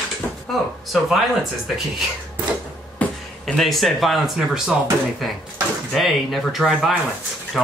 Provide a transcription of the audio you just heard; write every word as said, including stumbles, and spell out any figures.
Oh, so violence is the key. And they said violence never solved anything. They never tried violence. Don't.